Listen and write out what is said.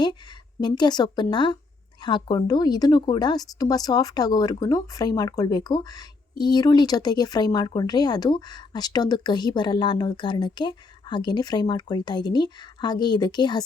ಮೆಂತ್ಯ ಸೊಪ್ಪನ್ನು ಹಾಕ್ಕೊಂಡು ಇದನ್ನು ಕೂಡ ತುಂಬ ಸಾಫ್ಟ್ ಆಗೋವರೆಗೂ ಫ್ರೈ ಮಾಡ್ಕೊಳ್ಬೇಕು. ಈ ಈರುಳ್ಳಿ ಜೊತೆಗೆ ಫ್ರೈ ಮಾಡಿಕೊಂಡ್ರೆ ಅದು ಅಷ್ಟೊಂದು ಕಹಿ ಬರಲ್ಲ ಅನ್ನೋ ಕಾರಣಕ್ಕೆ ಹಾಗೆಯೇ ಫ್ರೈ ಮಾಡ್ಕೊಳ್ತಾ ಇದ್ದೀನಿ. ಹಾಗೆ ಇದಕ್ಕೆ.